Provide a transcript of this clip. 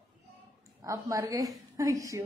आप मर गए. అయ్యో.